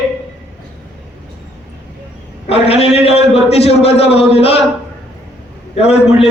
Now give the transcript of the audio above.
कारखान्याने ज्यावेळेस 3200 रुपयाचा भाव दिला, त्यावेळेस म्हटले.